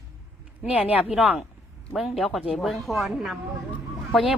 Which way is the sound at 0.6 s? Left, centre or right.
Centre.